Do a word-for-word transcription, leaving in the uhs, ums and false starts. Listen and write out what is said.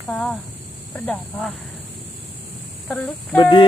Berdarah. Terluka. Bedi.